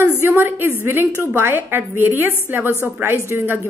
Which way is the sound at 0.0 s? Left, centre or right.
Right.